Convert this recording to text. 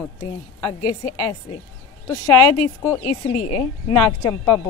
होते हैं आगे से ऐसे, तो शायद इसको इसलिए नागचंपा।